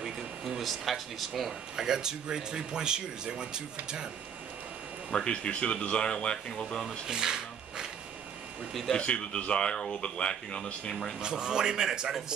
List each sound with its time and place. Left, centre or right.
0.6 s speech: centre
1.8 s speech: centre
5.1 s speech: left
7.1 s a sound: centre
8.9 s speech: left
11.1 s speech: right